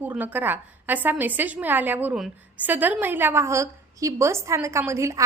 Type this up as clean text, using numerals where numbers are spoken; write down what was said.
पूर्ण करा असा मेसेज मिळाल्यावरून सदर महिला वाहक ही बस स्थानकामधील.